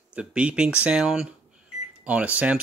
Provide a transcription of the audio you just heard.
The beeping sound on a Samsung.